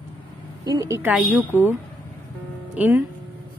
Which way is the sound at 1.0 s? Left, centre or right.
Centre.